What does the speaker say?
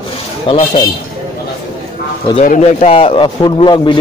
ভালো আছেন? ওই ধরেন একটা food blog video.